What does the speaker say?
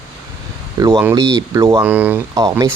รวงรีบรวงออกไม่